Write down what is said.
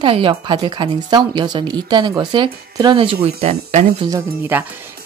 탄력 받을 가능성 여전히 있다는 것을 드러내주고 있다는 분석입니다.